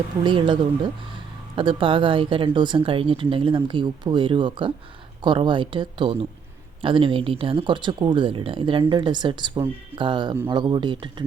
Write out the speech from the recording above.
പുളിയുള്ളതുകൊണ്ട് അത് പാകമായി 2 ദിവസം കഴിഞ്ഞിട്ടുണ്ടെങ്കിൽ നമുക്ക് ഈ ഉപ്പ് എരിവൊക്കെ കുറവായിട്ട് തോന്നും. അതിന് വേണ്ടിയിട്ടാണ് കുറച്ച് കൂടുതലിടുക. ഇത് 2 ഡെസേർട്ട് സ്പൂൺ മുളക് പൊടി ഇട്ടിട്ടുണ്ട്.